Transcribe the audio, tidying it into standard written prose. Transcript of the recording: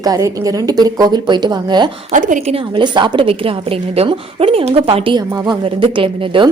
நீங்க ரெண்டு பேரும் கோவில் போயிட்டு வாங்க, அது வரைக்கும் நான் அவளை சாப்பிட வைக்கிறேன் அப்படின்னதும் உடனே அவங்க பாட்டி அம்மாவும் அங்கிருந்து கிளம்பினதும்.